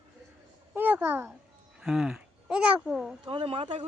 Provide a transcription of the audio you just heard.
এই দেখো। হ্যাঁ। এই দেখো। তোমাদের মাথা।